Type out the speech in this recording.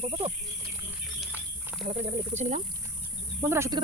করবো তো ভালো করে জায়গাটা লেপে পুছে নিলাম। বন্ধুরা, সত্যি।